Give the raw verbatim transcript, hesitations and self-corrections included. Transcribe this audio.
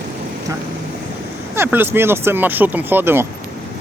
Е, Плюс-мінус цим маршрутом ходимо.